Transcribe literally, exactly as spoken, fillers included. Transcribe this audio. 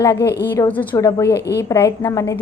అలాగే ఈరోజు చూడబోయే ఈ ప్రయత్నం అనేది.